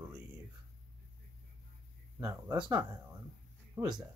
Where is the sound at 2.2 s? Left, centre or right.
Centre.